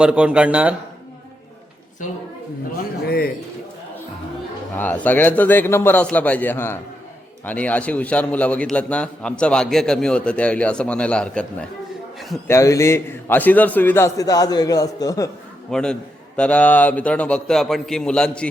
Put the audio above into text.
कोण काढणार? हा, सगळ्यांचाच एक नंबर असला पाहिजे. हा, आणि अशी हुशार मुलं बघितलं ना, आमचं भाग्य कमी होतं त्यावेळी असं म्हणायला हरकत नाही. त्यावेळी अशी जर सुविधा असती तर आज वेगळं असतं. म्हणून तर मित्रांनो, बघतोय आपण की मुलांची.